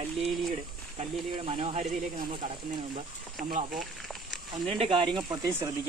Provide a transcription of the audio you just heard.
കല്ലേലിയുടെ മനോഹാരിതയിലേക്ക് നമ്മൾ കടക്കുന്നതിന് മുമ്പ് നമ്മളപ്പോൾ ഒന്ന് രണ്ട് കാര്യങ്ങൾ പ്രത്യേകിച്ച് ശ്രദ്ധിക്കുക.